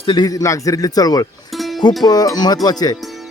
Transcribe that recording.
ही नागझरीतली चळवळ खूप महत्त्वाची आहे.